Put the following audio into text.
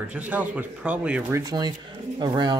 This house was probably originally around.